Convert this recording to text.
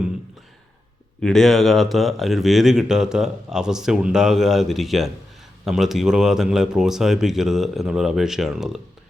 ഇടയാകാത്ത, അതിനൊരു വേദി കിട്ടാത്ത അവസ്ഥ ഉണ്ടാകാതിരിക്കാൻ നമ്മൾ തീവ്രവാദങ്ങളെ പ്രോത്സാഹിപ്പിക്കരുത് എന്നുള്ളൊരു അപേക്ഷയാണുള്ളത്.